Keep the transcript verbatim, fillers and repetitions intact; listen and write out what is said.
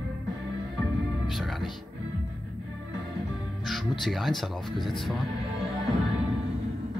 Ist ja gar nicht. Schmutzige Eins da drauf gesetzt war.